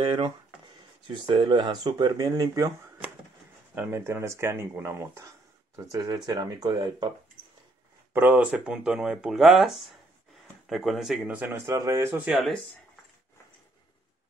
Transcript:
Pero si ustedes lo dejan súper bien limpio, realmente no les queda ninguna mota. Entonces el cerámico de iPad Pro 12.9 pulgadas. Recuerden seguirnos en nuestras redes sociales.